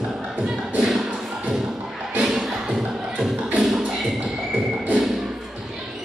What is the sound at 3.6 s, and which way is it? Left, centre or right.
Beatboxing, centre.